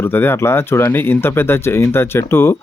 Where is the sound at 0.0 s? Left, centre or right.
Left.